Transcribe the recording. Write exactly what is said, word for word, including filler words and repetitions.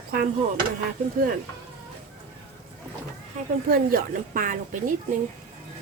ความหอมนะคะเพื่อนๆ ให้เพื่อนๆเหยาะน้ำปลาลงไปนิดนึง